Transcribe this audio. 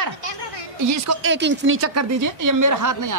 ये इसको एक इंच नीचे कर दीजिए, ये मेरे हाथ नहीं आ।